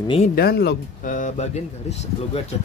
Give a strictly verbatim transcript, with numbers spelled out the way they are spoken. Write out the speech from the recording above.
Ini dan log, eh, bagian garis logo R C T.